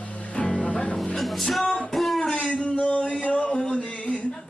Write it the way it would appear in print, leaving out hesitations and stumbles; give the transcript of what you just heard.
ちょっぷりのように。